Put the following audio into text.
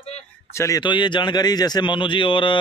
चलिए, तो ये जानकारी जैसे मोनू जी और।